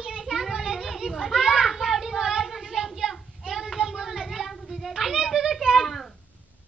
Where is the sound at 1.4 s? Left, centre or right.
Centre.